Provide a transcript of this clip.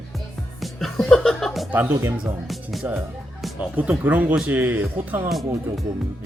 반도 갬성 진짜야. 보통 그런 곳이 호탕하고 조금.